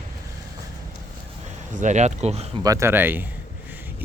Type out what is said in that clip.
Зарядку батареї.